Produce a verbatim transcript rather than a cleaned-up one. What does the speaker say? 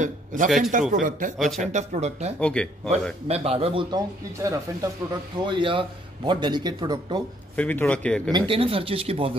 Rough and tough product है, rough and tough product है। Okay, but मैं बार बार बोलता हूँ कि चाहे rough and tough product हो या बहुत डेलिकेट प्रोडक्ट हो, फिर भी थोड़ा केयर करना। मेंटेनेंस हर चीज की बहुत।